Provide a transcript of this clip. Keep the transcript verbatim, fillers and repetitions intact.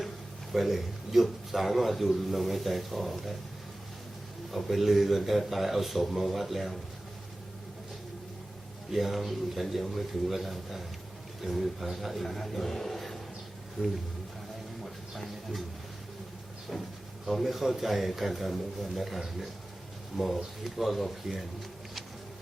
ไปเลย หยุดสามารถหยุดลมหายใจเข้าออกได้ เอาไปลือกันแทบตายเอาศพมาวัดแล้ว ยังฉันยังไม่ถึงเวลาตายยังมีภาระอีกนิดหน่อย อืม ภาระไม่หมดไปไม่ได้ อืม เขาไม่เข้าใจการทำกรรมฐานเนี่ย หมอคิดว่าเราเพี้ยน